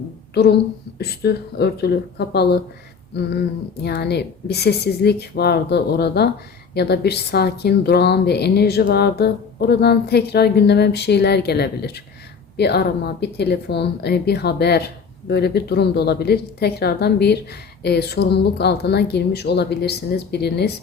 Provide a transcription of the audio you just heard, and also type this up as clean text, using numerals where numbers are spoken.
Durum üstü örtülü, kapalı, yani bir sessizlik vardı orada ya da bir sakin, durağan bir enerji vardı. Oradan tekrar gündeme bir şeyler gelebilir. Bir arama, bir telefon, bir haber, böyle bir durum da olabilir. Tekrardan bir sorumluluk altına girmiş olabilirsiniz biriniz.